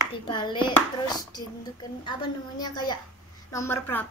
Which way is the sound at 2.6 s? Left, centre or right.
Centre.